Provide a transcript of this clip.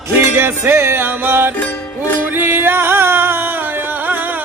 গেছে আমার উড়িয়া।